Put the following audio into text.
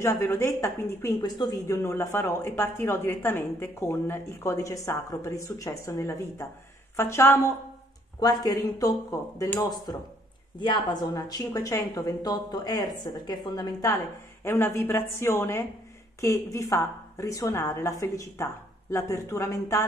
Già ve l'ho detta, quindi qui in questo video non la farò e partirò direttamente con il codice sacro per il successo nella vita. Facciamo qualche rintocco del nostro diapason a 528 Hz, perché è fondamentale, è una vibrazione che vi fa risuonare la felicità, l'apertura mentale.